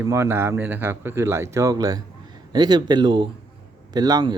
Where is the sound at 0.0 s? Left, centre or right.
Centre.